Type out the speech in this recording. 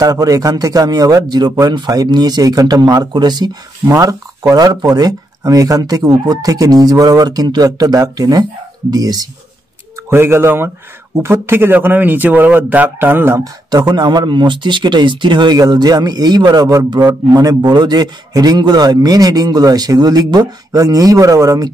তারপরে এখান থেকে আমি আবার 0.5 নিয়েছি, এইখানটা মার্ক করেছি। মার্ক করার পরে আমি এখান থেকে উপর থেকে নিচ বরাবর কিন্তু একটা দাগ টেনে দিয়েছি, হয়ে গেল আমার। উপর থেকে যখন আমি নিচে বরাবর দাগ টানলাম তখন আমার মস্তিষ্কটা স্থির হয়ে গেল যে আমি এই বরাবর মানে বড় যে হেডিংগুলো হয়, মেন হেডিংগুলো হয় সেগুলো লিখবো এবং এই বরাবর আমি